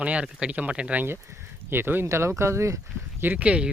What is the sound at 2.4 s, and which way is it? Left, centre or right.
Speech, right.